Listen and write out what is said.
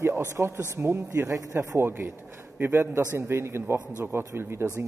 Die aus Gottes Mund direkt hervorgeht. Wir werden das in wenigen Wochen, so Gott will, wieder singen.